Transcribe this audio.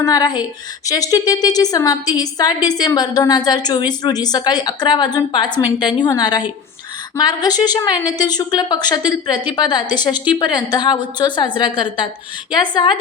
होणार आहे. षष्ठी तिथीची समाप्ती ही 7 डिसेंबर 2024 रोजी सकाळी 11 वाजून 5 मिनिटांनी होणार आहे. मार्गशीर्ष महिन्यातील शुक्ल पक्षातील प्रतिपदा ते षष्ठीपर्यंत हा उत्सव साजरा करतात. या 6.